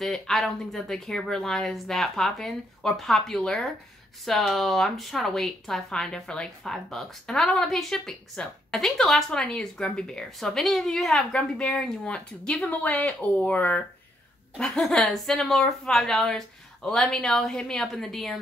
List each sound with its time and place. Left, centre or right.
0.0 s speech: centre
14.6 s speech: centre